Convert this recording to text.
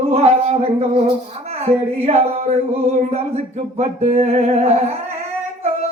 வாராதங்கம் செடியால் ஒரு கூந்தல் சிக்கப்பட்டு.